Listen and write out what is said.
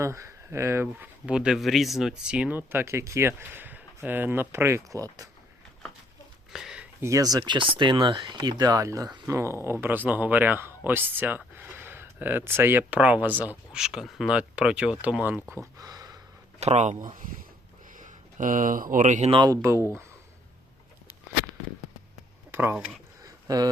Буде в різну ціну, так як є, наприклад, є запчастина ідеальна. Ну, образно говоря, ось ця. Це є права заглушка на противотуманку. Право. Оригінал БУ. Право.